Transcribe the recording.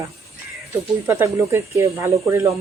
তো পুঁই পাতাগুলোকে ভালো করে লম্বা।